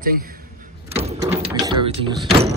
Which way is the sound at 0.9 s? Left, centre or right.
Centre.